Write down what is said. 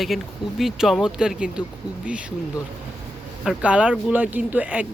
দেখেন খুবই চমৎকার কিন্তু, খুবই সুন্দর। আর কালারগুলো কিন্তু।